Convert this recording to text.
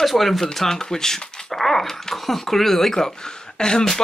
That's what I for the tank, which I really like that. But